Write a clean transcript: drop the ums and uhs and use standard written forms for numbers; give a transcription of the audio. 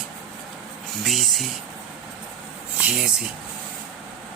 BC, AC.